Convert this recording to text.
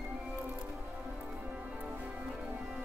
(no speech)